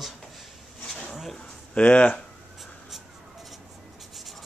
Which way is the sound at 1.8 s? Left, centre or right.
Left.